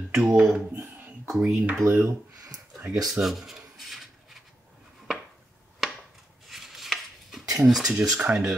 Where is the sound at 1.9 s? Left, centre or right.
Right.